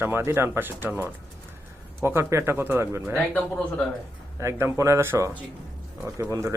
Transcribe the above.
মাদি, ডান পাশেরটা নর। ককার পেয়ারটা কত রাখবেন ভাই? একদম 1500 টাকা। একদম 1500। জি। ওকে বন্ধুরা।